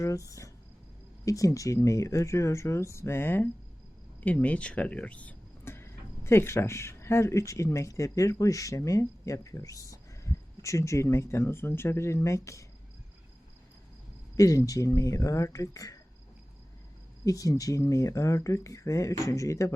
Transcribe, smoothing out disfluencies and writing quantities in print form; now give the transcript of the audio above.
İkinci ilmeği örüyoruz ve ilmeği çıkarıyoruz. Tekrar her 3 ilmekte bir bu işlemi yapıyoruz. Üçüncü ilmekten uzunca bir ilmek, birinci ilmeği ördük, ikinci ilmeği ördük ve üçüncüyü de.